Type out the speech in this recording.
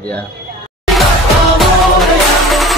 Ya.